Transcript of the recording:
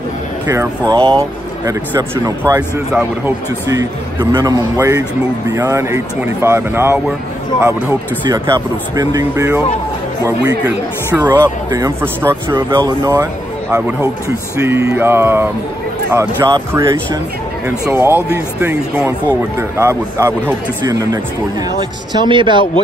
Care for all at exceptional prices. I would hope to see the minimum wage move beyond $8.25 an hour. I would hope to see a capital spending bill where we could shore up the infrastructure of Illinois. I would hope to see job creation. And so all these things going forward that I would hope to see in the next 4 years. Alex, tell me about what